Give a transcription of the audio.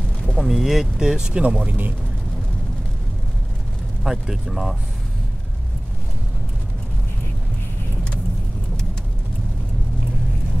ここ右へ行って四季の森に入っていきます。